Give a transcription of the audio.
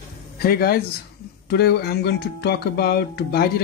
Hey guys, today I'm going to talk about